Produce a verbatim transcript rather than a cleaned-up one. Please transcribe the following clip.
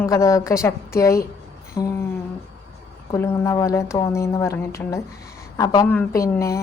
കതകൊക്കെ ശക്തിയായി കുലുങ്ങുന്ന പോലെ തോന്നിയെന്ന് പറഞ്ഞിട്ടുണ്ട്. അപ്പം പിന്നെ.